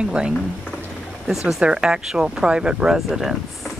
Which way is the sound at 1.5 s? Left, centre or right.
Centre.